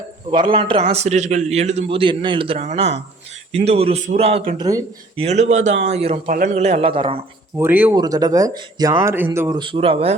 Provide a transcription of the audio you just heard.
வரலாற்று ஆசிரியர்கள் எழுதும்போது என்ன எழுதுறாங்கன்னா, இந்த ஒரு சூறாவுக்கென்று 70,000 பலன்களை அல்லாஹ் தரானாம். ஒரே ஒரு தடவை யார் இந்த ஒரு சூறாவை.